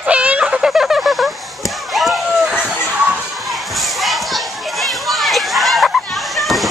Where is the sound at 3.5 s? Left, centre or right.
Centre.